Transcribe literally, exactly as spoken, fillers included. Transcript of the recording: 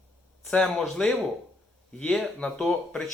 Це можливо, є на то причина.